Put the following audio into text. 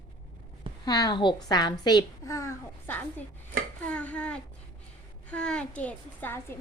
5 6 30 5 6 30 5 5 5 7 30